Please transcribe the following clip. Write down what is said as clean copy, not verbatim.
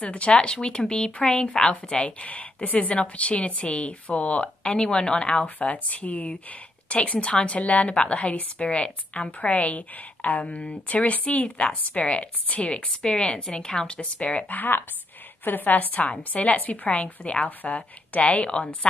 Of the church, we can be praying for Alpha Day. This is an opportunity for anyone on Alpha to take some time to learn about the Holy Spirit and pray to receive that Spirit, to experience and encounter the Spirit, perhaps for the first time. So let's be praying for the Alpha Day on Saturday.